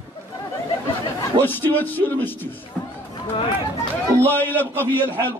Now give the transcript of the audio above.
واش شتي هادشي ولا ما شتيش؟ والله الا بقى فيا الحال.